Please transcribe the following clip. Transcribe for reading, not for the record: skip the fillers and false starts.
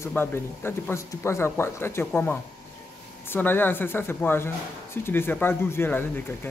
Sont pas bénis. Toi, tu penses à quoi? Toi, tu es comment? Son argent, ça c'est bon argent. Si tu ne sais pas d'où vient l'argent de quelqu'un.